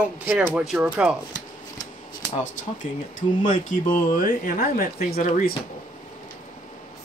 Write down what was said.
Don't care what you're called. I was talking to Mikey boy, and I meant things that are reasonable.